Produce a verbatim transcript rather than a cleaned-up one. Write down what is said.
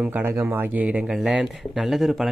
கடகம் ஆகிய இடங்களில் நல்லதொரு பலன்.